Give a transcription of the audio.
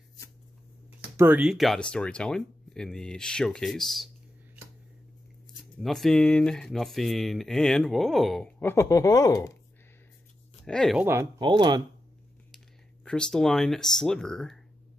Birgi, God of Storytelling, in the showcase. Nothing, nothing, and whoa, whoa, whoa, whoa. Hey, hold on, hold on. Crystalline Sliver.